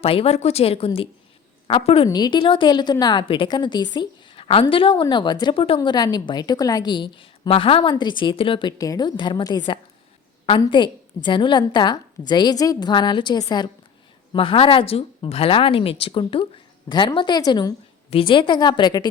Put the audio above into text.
పైవరకు చేరుకుంది. అప్పుడు నీటిలో తేలుతున్న ఆ పిడకను తీసి అందులో ఉన్న వజ్రపు టొంగురాన్ని బయటకు లాగి మహామంత్రి చేతిలో పెట్టాడు ధర్మతేజ. అంతే, జనులంతా జయజయధ్వానాలు చేశారు. మహారాజు భలా అని మెచ్చుకుంటూ ధర్మతేజను విజేతగా.